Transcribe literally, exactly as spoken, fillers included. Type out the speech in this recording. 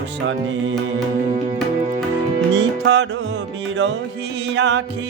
সনে। নিথর বিরহী আখি।